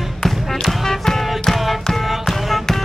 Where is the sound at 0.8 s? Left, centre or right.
Centre.